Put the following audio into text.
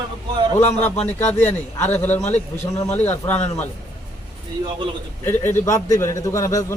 গোলাম Rabbani Qadiani, RFL এর মালিক, ভীষণের মালিক আর প্রাণের মালিক। এটি বাদ দিবেন, এটা দোকানে বেচবেন।